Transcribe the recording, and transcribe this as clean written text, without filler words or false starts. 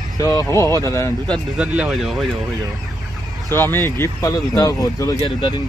চ' হ'ব হ'ব দাদা, দুটা দুটা দিলে হৈ যাব, হৈ যাব, হৈ যাব। চ' আমি গিফ্ট পালোঁ দুটা ভোট জলকীয়া, দুটা।